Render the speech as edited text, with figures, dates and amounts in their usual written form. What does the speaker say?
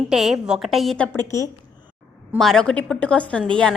అంటే ఒకటయ్యేటప్పటికి మరొకటి పుట్టుకొస్తుంది.